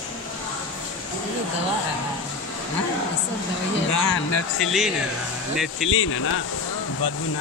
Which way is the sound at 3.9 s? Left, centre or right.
Left.